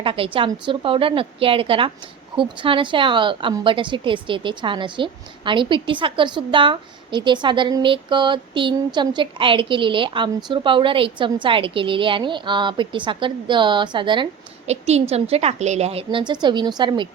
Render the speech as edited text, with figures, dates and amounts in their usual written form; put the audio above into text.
टाकायची. आमचूर पावडर नक्की ॲड करा, खूप छान अशा आंबट अशी टेस्ट येते छान अशी. आणि पिठी साखरसुद्धा इथे साधारण मी एक 3 चमचे ॲड केलेले आहे. आमचूर पावडर 1 चमचा ॲड केलेली आहे आणि पिठी साखर साधारण एक 3 चमचे टाकलेले आहेत. नंतर चवीनुसार मीठ.